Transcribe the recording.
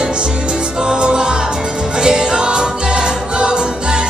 Shoes for a while. I get off that road.